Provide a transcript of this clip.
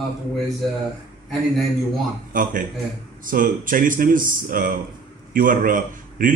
Up with any name you want. Okay. Yeah. So Chinese name is your real.